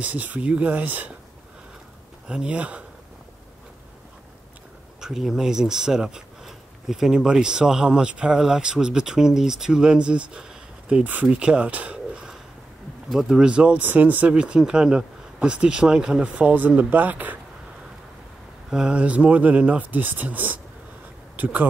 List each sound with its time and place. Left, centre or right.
0.0 s speech: centre
2.2 s speech: centre
5.0 s speech: centre; by 17.4 s right
18.7 s speech: centre